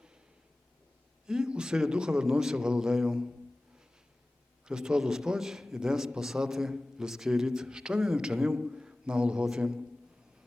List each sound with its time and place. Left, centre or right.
1.3 s a man's voice: centre
4.6 s a man's voice: centre
8.6 s a man's voice: centre